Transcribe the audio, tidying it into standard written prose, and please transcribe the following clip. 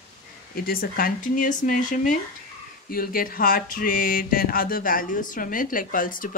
It is a continuous measurement. You'll get heart rate and other values from it, like pulse to